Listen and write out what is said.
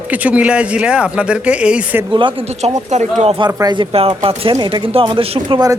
কিছু মিলায় জিলায় আপনাদেরকে এই সেটগুলো কিন্তু চমৎকার একটি অফার প্রাইজে পাচ্ছেন। এটা কিন্তু আমাদের শুক্রবারের।